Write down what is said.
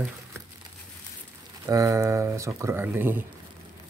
Sogrokane.